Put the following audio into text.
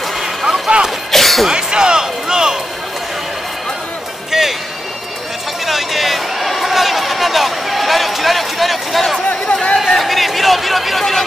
바로 빡! 나이스! 눌러! 오케이. 자, 창민아 이제 한 방이면 끝난다. 기다려, 기다려, 기다려, 기다려. 창민이 밀어, 밀어, 밀어, 밀어.